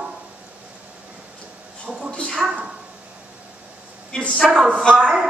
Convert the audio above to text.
How could this happen? It set on fire.